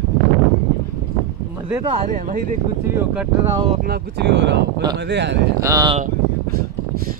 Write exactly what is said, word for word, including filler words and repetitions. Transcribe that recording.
मजे तो आ रहे हैं भाई, देख कुछ भी हो, कट रहा हो अपना, कुछ भी हो रहा हो, पर मजे आ रहे हैं। हाँ।